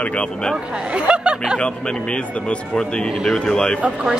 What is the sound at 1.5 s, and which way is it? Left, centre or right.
Speech, centre.